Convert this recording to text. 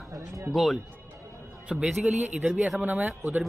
गोल। So basically ये इधर भी ऐसा बना हुआ है, उधर भी।